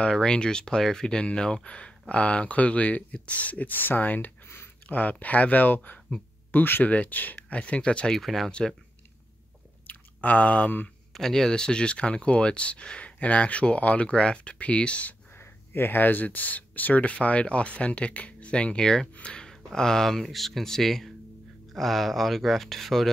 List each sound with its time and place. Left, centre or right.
0.0 s speech: centre
8.1 s speech: centre
8.5 s speech: centre
9.8 s speech: left
11.1 s speech: centre
15.3 s speech: left; by 23.1 s centre